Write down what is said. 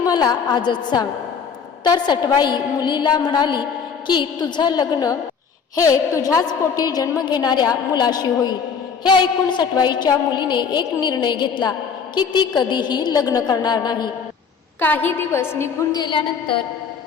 मला आजच सांग. तर सटवाई मुलीला म्हणाली की तुझं लग्न हे तुझ्याच पोटी जन्म घेणाऱ्या मुलाशी होईल. हे ऐकून सटवाईच्या मुलीने एक निर्णय घेतला की ती कधीही लग्न करणार नाही. काही दिवस निघून गेल्यानंतर.